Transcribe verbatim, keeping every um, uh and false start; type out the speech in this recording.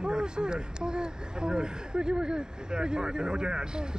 I'm good. I'm good. Okay. I'm good. Ricky, we're good. Yeah, all right, no dash.